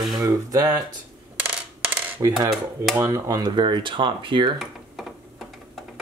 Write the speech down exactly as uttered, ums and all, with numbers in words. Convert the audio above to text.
Remove that. We have one on the very top here.